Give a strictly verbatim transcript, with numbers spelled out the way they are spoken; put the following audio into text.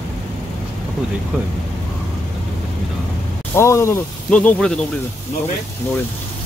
타코도 되게 커요. 맛있게 먹겠습니다. 어, no, no, no, no, no bread, no bread. No bread? No bread.